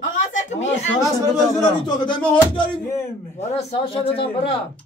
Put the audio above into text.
آقا سر که می مسخره بازی رو تو قدم های داریم. والا ساشا بتا برا.